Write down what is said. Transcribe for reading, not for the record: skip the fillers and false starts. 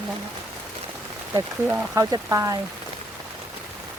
แต่เครือเขาจะตาย